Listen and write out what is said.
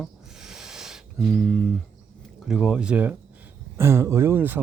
그리고 이제 어려운 상황.